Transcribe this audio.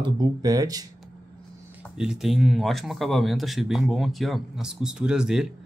Bullpad. Ele tem um ótimo acabamento, achei bem bom aqui, ó, as costuras dele.